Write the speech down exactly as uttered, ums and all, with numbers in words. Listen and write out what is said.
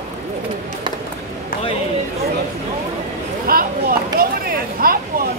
Hot one, going in, hot one.